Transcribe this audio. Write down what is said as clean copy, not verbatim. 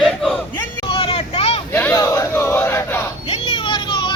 ಎಲ್ಲಿ ಹೋರಾಟ? ಎಲ್ಲಿವರೆಗೂ?